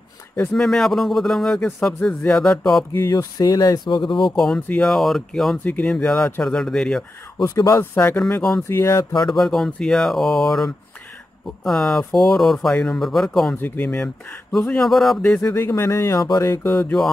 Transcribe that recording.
इसमें मैं आप लोगों को बताऊंगा कि सबसे ज़्यादा टॉप की जो सेल है इस वक्त वो कौन सी है और कौन सी क्रीम ज़्यादा अच्छा रिजल्ट दे रही है। उसके बाद सेकंड में कौन सी है, थर्ड पर कौन सी है और 4 और 5 नंबर पर कौन सी क्रीम है। दोस्तों यहाँ पर आप देख सकते हैं कि मैंने यहाँ पर एक जो